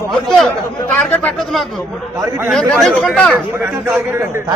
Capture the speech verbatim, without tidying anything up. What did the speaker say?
వద్దు, టార్గెట్ పెట్టొద్దు మాకు. మేము నిర్ణయించుకుంటాం.